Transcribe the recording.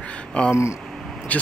Just